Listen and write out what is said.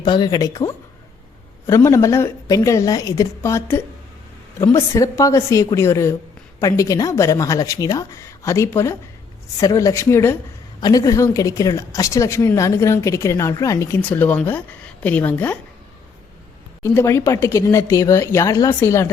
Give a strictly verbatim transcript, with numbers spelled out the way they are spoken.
கண்டிப்பாக கிடைக்கும். ரொம்ப நம்மெல்லாம் பெண்கள் எல்லாம் எதிர்பார்த்து ரொம்ப சிறப்பாக செய்யக்கூடிய ஒரு பண்டிகைனா வரமகாலட்சுமி தான். அதே போல் சர்வலக்ஷ்மியோட அனுகிரகம் கிடைக்கிற, அஷ்டலக்ஷ்மியோட அனுகிரகம் கிடைக்கிற நாள் கூட அன்னைக்குன்னு சொல்லுவாங்க பெரியவங்க. இந்த வழிபாட்டுக்கு என்னென்ன தேவை, யாரெல்லாம் செய்யலான்ற.